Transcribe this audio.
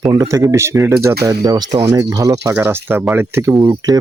15 থেকে 20 মিনিটের যাতায়াত ব্যবস্থা অনেক ভালো, ফাঁকা রাস্তা। বাড়ির থেকে উঠলে।